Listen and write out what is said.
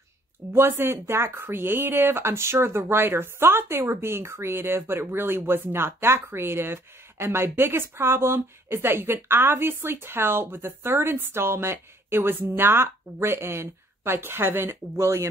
Wasn't that creative. I'm sure the writer thought they were being creative, but it really was not that creative. And my biggest problem is that you can obviously tell with the third installment, it was not written by Kevin Williamson.